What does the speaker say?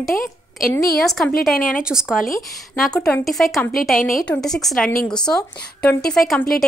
అంటే ఎన్ని years complete అయినాయి అనేది చూసుకోవాలి. నాకు 25 కంప్లీట్ అయినాయి, 26 running. So 25 complete.